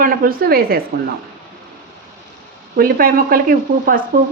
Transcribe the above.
పులుసు వేసేసుకుందాం. ఉల్లిపాయ ముక్కలకి ఉప్పు పసుపు.